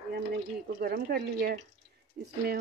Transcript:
ये हमने घी को गर्म कर लिया है। इसमें।